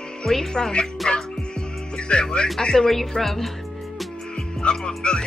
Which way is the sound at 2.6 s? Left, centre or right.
Centre.